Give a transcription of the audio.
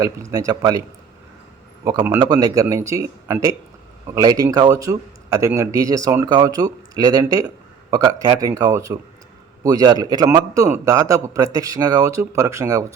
కల్పించిందని చెప్పాలి. ఒక మండపం దగ్గర నుంచి అంటే ఒక లైటింగ్ కావచ్చు, అదేవిధంగా డీజే సౌండ్ కావచ్చు, లేదంటే ఒక క్యాటరింగ్ కావచ్చు, పూజారులు, ఇట్లా మొత్తం దాదాపు ప్రత్యక్షంగా కావచ్చు, పరోక్షంగా కావచ్చు.